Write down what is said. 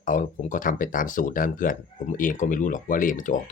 เอาผมก็ทำไปตามสูตรนั้นเพื่อน ผมเองก็ไม่รู้หรอกว่าเลขมันจะออก